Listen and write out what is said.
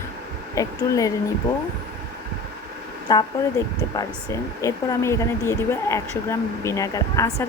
একটু লেড়ে নিব। তারপরে দেখতে পারছেন, এরপর আমি এখানে দিয়ে দিব 100 গ্রাম ভিনেগার। আচার।